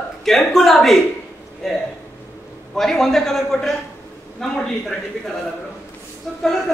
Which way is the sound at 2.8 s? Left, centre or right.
Centre.